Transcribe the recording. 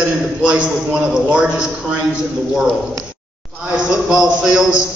Into place with one of the largest cranes in the world. 5 football fields.